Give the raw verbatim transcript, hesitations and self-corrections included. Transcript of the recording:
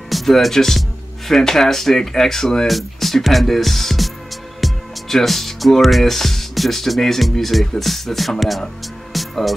The just fantastic, excellent, stupendous, just glorious, just amazing music that's that's coming out of.